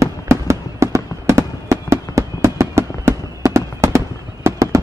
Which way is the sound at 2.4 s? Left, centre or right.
Right.